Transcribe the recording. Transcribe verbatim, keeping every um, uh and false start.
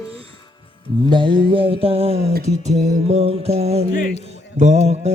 ในแววตาที่เธอมองกัน บอก.